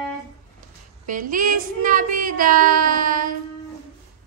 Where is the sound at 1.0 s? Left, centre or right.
Right.